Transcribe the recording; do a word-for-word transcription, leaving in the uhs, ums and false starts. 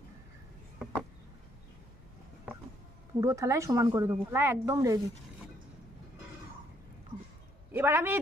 পুরো থালায় সমান করে দেবো। থালা একদম রেডি। এবার আমি।